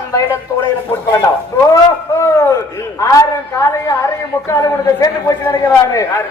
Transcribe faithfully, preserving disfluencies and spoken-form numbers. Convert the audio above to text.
வைடத்தோட எனக்கு கொடுக்க வேண்டாம். ஓஹோ, ஆறும் காலையும் அரையும் முக்காலும் உனக்கு சேர்ந்து போச்சு நினைக்கிறாரு.